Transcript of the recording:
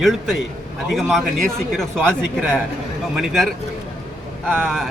எழுத்தை அதிகமாக நேசிக்கிற, சுவாசிக்கிற மனிதர்.